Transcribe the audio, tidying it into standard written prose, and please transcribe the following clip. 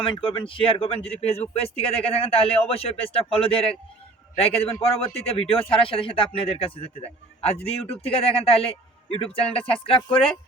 Comment করবেন, share করবেন। যদি ফেসবুক পেজ থেকে দেখে থাকেন তাহলে অবশ্যই পেজটা ফলো দিয়ে রেখে দেবেন, পরবর্তীতে ভিডিও ছাড়ার সাথে সাথে আপনাদের কাছে যেতে যায়। আর যদি ইউটিউব থেকে দেখেন তাহলে ইউটিউব চ্যানেলটা সাবস্ক্রাইব করে।